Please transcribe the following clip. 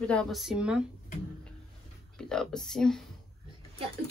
Bir daha basayım ben. Bir daha basayım. Ya.